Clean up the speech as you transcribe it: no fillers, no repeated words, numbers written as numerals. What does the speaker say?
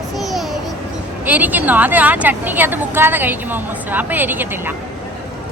എരിക്കുന്നോ? അത് ആ ചട്നിക്കകത്ത് മുക്കാതെ കഴിക്കും മോമോസ്, അപ്പൊ എരിക്കത്തില്ല.